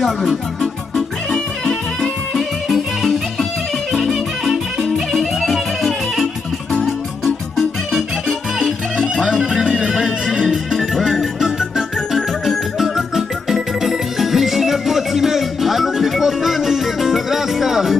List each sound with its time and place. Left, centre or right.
0.0 s music: centre
7.2 s music: centre